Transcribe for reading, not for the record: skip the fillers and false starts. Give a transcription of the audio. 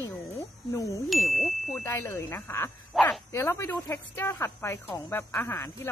หิว หนูหิว พูดได้เลยนะคะอ่ะเดี๋ยวเราไปดู texture ถัดไปของแบบอาหารที่เรา